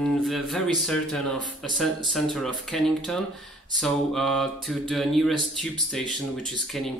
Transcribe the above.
The very center of Kennington, so to the nearest tube station, which is Kennington.